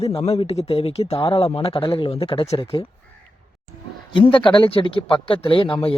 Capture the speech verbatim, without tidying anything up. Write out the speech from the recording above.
நம்ம வீட்டுக்கு தேவைக்கு தாராளமான கடலைகள் வந்து கிடச்சிருக்கு. இந்த கடலை செடிக்கு பக்கத்திலேயே நம்ம.